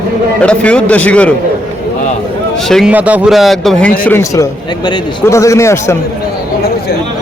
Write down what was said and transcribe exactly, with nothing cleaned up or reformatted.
এটা ফিউর দেশি গরু, শিং মাথা পুরা একদম হিংস্র হিংস্র। একবারে। কোথা থেকে নিয়ে আসছেন?